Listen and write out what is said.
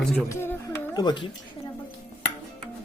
Yardımcı olayım. Dur bakayım. Şöyle bakayım.